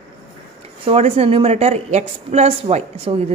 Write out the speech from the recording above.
So what is the numerator? X plus y. So இது.